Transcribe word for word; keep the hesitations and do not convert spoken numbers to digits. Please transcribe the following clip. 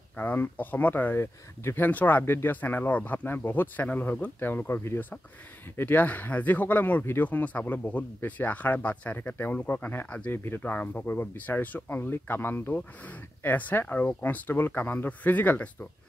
কাৰণ অসমত ডিফেন্সৰ আপডেট দিয়া চেনেলৰ অভাৱ নাই, বহুত চেনেল হৈ গ'ল, তেওঁলোকৰ ভিডিঅ' চাওক। এতিয়া যিসকলে মোৰ ভিডিঅ'সমূহ চাবলৈ বহুত বেছি আশাৰে বাট চাই থাকে, তেওঁলোকৰ কাৰণে আজি এই ভিডিঅ'টো আৰম্ভ কৰিব বিচাৰিছোঁ। Only commando S A আৰু কনষ্টেবল কামাণ্ডোৰ ফিজিকেল টেষ্টটো।